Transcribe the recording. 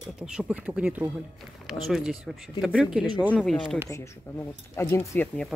Это, чтоб их только не трогали. А что здесь вообще? Это брюки или что? Ну, вынь, что это? Вообще что-то. Ну, вот один цвет мне.